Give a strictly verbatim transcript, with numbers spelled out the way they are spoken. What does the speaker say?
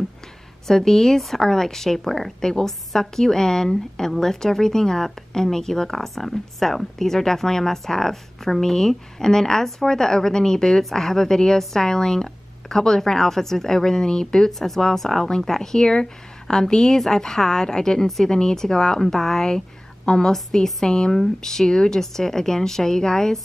So these are like shapewear. They will suck you in and lift everything up and make you look awesome. So these are definitely a must-have for me. And then as for the over-the-knee boots, I have a video styling a couple different outfits with over-the-knee boots as well, so I'll link that here. Um, these I've had, I didn't see the need to go out and buy almost the same shoe just to again show you guys.